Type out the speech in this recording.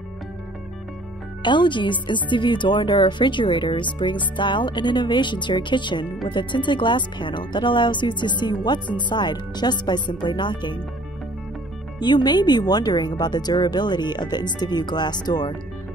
LG's InstaView door-in-door refrigerators bring style and innovation to your kitchen with a tinted glass panel that allows you to see what's inside just by simply knocking. You may be wondering about the durability of the InstaView glass door.